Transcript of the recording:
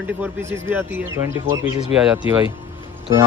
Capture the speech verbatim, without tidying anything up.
Twenty four pieces भी आती है। Twenty four pieces भी आ जाती है भाई। तो यहाँ।